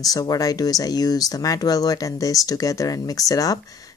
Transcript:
So what I do is I use the matte velvet and this together and mix it up.